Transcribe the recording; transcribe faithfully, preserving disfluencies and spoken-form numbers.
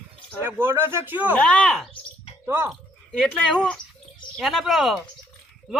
એટલે ગોડો છે કે શું? ના. તો? એટલે હું એના પેલો.